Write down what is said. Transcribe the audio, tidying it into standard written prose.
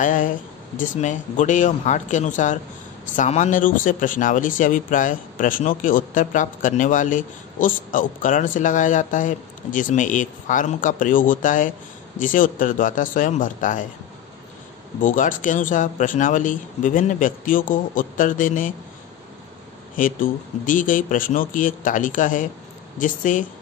है, जिसमें गुडे एवं हार्ट के अनुसार सामान्य रूप से प्रश्नावली से अभिप्राय प्रश्नों के उत्तर प्राप्त करने वाले उस उपकरण से लगाया जाता है जिसमें एक फार्म का प्रयोग होता है जिसे उत्तरदाता स्वयं भरता है। बोगार्ट्स के अनुसार प्रश्नावली विभिन्न व्यक्तियों को उत्तर देने हेतु दी गई प्रश्नों की एक तालिका है जिससे।